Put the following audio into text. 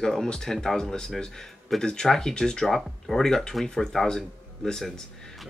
Got almost 10,000 listeners, but the track he just dropped already got 24,000 listens.